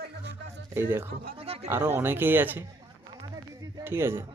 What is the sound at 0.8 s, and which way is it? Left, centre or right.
Speech, right.